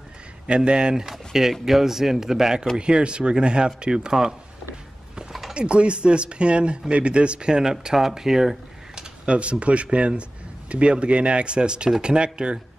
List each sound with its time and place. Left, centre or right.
0.5 s speech: right
2.8 s a man's voice: right
5.5 s a man's voice: right
7.7 s speech: centre
9.2 s a man's voice: right